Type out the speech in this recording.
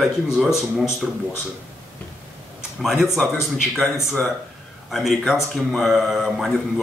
Такие называются монстр-боксы. Монета, соответственно, чеканится американским монетным.